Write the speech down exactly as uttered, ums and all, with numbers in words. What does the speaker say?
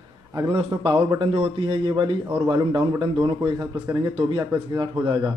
अगला दोस्तों power button जो होती है ये वाली और volume down button दोनों को एक साथ प्रेस करेंगे तो भी आपका स्क्रीन हो जाएगा।